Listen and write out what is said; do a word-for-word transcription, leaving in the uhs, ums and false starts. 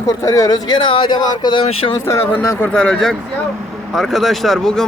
Kurtarıyoruz. Gene Adem arkadaşımız tarafından kurtarılacak. Arkadaşlar bugün